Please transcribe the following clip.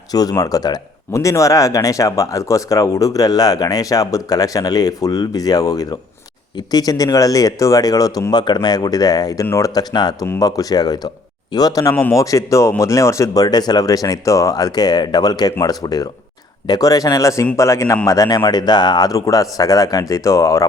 Choose ಮಾಡ್ಕೋತಾಳೆ. ಮುಂದಿನ ವಾರ ಗಣೇಶ ಹಬ್ಬ, ಅದಕ್ಕೋಸ್ಕರ ಹುಡುಗರೆಲ್ಲ ಗಣೇಶ ಹಬ್ಬದ ಕಲೆಕ್ಷನಲ್ಲಿ ಫುಲ್ ಬ್ಯುಸಿ ಆಗೋಗಿದ್ರು. ಇತ್ತೀಚಿನ ದಿನಗಳಲ್ಲಿ ಎತ್ತು ಗಾಡಿಗಳು ತುಂಬ ಕಡಿಮೆ ಆಗಿಬಿಟ್ಟಿದೆ. ಇದನ್ನು ನೋಡಿದ ತಕ್ಷಣ ತುಂಬ ಖುಷಿ ಆಗೋಯ್ತು. ಇವತ್ತು ನಮ್ಮ ಮೋಕ್ಷಿತ್ತು ಮೊದಲನೇ ವರ್ಷದ ಬರ್ಡೇ ಸೆಲೆಬ್ರೇಷನ್ ಇತ್ತು, ಅದಕ್ಕೆ ಡಬಲ್ ಕೇಕ್ ಮಾಡಿಸ್ಬಿಟ್ಟಿದ್ರು. ಡೆಕೋರೇಷನ್ ಎಲ್ಲ ಸಿಂಪಲಾಗಿ ನಮ್ಮ ಮದನೇ ಮಾಡಿದ್ದ, ಆದರೂ ಕೂಡ ಸಗದಾಗಿ ಕಾಣ್ತಿತ್ತು. ಅವರ.